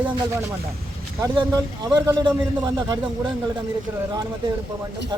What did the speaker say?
கடிதங்கள் வேண்டுமென்றால் கடிதங்கள் அவர்களிடமிருந்து வந்த கடிதம் கூட எங்களிடம் இருக்கிறது. இராணுவத்தை எழுப்ப வேண்டும்.